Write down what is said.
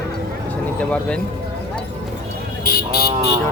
এসে নিতে পারবেন।